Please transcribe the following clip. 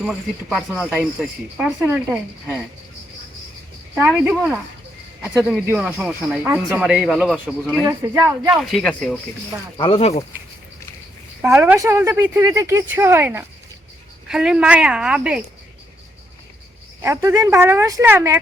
তোমার কাছে একটু পার্সোনাল টাইম চাইছি। Personal time? হ্যাঁ। তা আমি দিব না। আচ্ছা তুমি দিও না, সমস্যা নাই, তুমি তো আমার এই ভালোবাসো, বুঝো নাই? ঠিক আছে, যাও যাও। ঠিক আছে, ওকে, ভালো থাকো। ভালোবাসা বলতে পৃথিবীতে কিচ্ছু হয় না, খালি মায়া আবেগ। এতদিন ভালোবাসলাম।